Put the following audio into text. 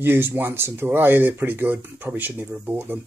Used once and thought, oh yeah, they're pretty good, probably should never have bought them.